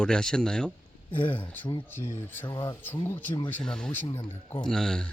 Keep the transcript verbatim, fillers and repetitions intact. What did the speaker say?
오래 하셨나요? 예, 중국집 생활, 중국집 것이 한 오십 년 됐고, 네.